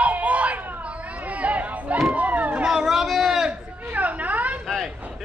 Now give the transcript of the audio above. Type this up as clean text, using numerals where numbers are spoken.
Come on, Robin! Here you go, 9. Hey.